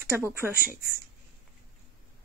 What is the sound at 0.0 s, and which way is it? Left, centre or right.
Speech, centre.